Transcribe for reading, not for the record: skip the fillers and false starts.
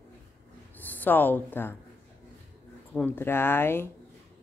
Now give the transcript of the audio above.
Solta. Contrai.